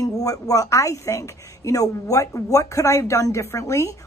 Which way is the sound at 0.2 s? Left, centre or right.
Left.